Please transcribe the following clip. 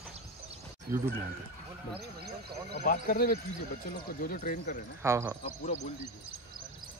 YouTube में आते हैं। अब बात करते हुए कीजिए, बच्चे लोग को जो जो ट्रेन कर रहे हैं ना, हाँ। आप पूरा बोल दीजिए।